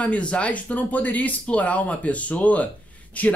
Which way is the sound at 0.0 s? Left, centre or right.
Left.